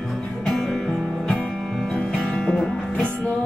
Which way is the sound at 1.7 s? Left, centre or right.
Centre.